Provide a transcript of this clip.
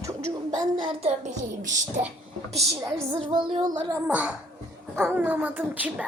Çocuğum ben nereden bileyim işte. Bir şeyler zırvalıyorlar ama anlamadım ki ben.